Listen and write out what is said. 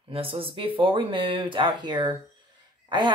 And this was before we moved out here. I